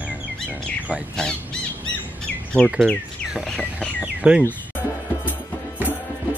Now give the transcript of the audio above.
It's a quiet time. Okay. Thanks.